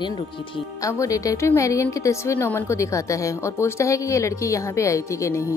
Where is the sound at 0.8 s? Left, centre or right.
Left.